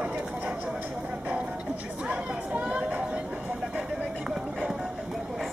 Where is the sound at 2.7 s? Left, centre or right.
Centre.